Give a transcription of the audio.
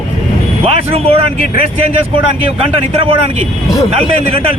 Washroom పోవడానికి, dress change చేసుకోవడానికి, ఒక గంట నిద్రపోవడానికి 48 గంటలు.